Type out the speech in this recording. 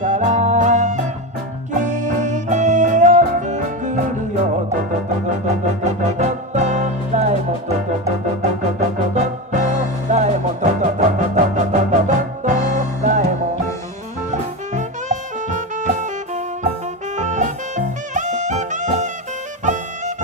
から君を作るよ。トトトトトトトトトトラえもんトトトトトトトトトトラえもんトトトトトトトトトトラえもん。